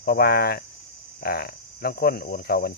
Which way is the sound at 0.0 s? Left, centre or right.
Left.